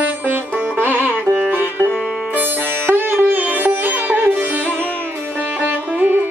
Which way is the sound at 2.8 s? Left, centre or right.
Right.